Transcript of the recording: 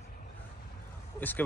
इसके।